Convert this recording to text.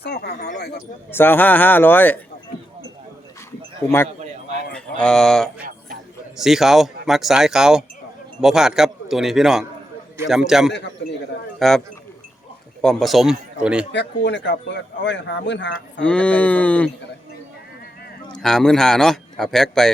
25,500 ครับ 25,500 ผู้มักสีขาว มักสายขาว บ่พลาดครับตัวนี้พี่น้อง จำ เลยครับตัวนี้ก็ได้ ครับ พร้อมผสมตัวนี้ แพ็คคู่นี่ก็เปิดเอาไว้ 55,000 55,000 เนาะ ถ้าแพ็คไป